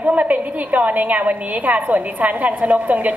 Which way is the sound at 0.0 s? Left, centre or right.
Right.